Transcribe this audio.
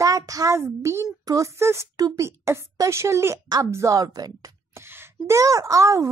that has been processed to be especially absorbent. There are